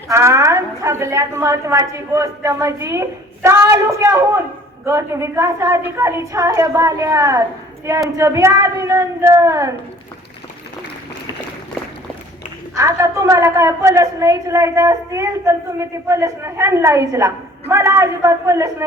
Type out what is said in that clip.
आणि सगळ्यात महत्वाची गोष्ट म्हणजे तालुक्याहून गट विकास अधिकारी छाया बाल्यात, त्यांचं बी अभिनंदन. आता तुम्हाला काय पलसनं इचलायचं असतील तर तुम्ही ती पलसनं ह्यांना इचला, मला अजिबात पलसनं.